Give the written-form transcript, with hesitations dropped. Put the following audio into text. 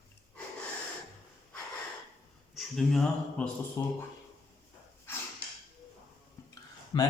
Üşüdüm ya. Burası da soğuk.